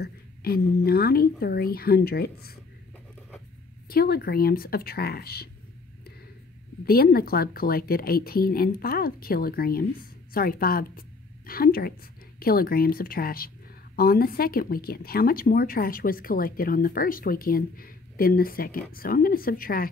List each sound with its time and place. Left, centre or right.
0.0 s speech: left
3.9 s speech: left
6.8 s a woman's voice: left